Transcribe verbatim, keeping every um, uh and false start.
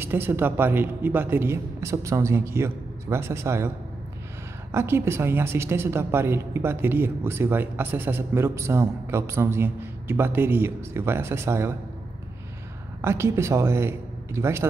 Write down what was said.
Assistência do aparelho e bateria, essa opçãozinha aqui, ó, você vai acessar ela. Aqui, pessoal, em assistência do aparelho e bateria, você vai acessar essa primeira opção, que é a opçãozinha de bateria. Você vai acessar ela. Aqui, pessoal, é, ele vai estar